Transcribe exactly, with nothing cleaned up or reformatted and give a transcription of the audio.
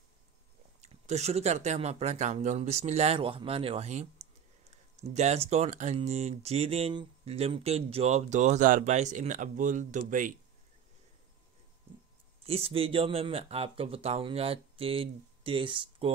तो शुरू करते हैं हम अपना काम। बिस्मिल्लाहिर्रहमानिर्रहीम। जैनस्टोन engineering limited job दो हज़ार बाईस इन अबुल दुबई। इस वीडियो में मैं आपको बताऊंगा कि।